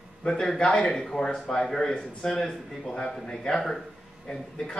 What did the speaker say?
But they're guided, of course, by various incentives that people have to make effort. And the